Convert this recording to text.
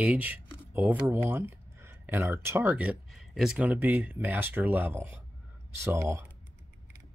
Age over 1, and our target is going to be master level. So.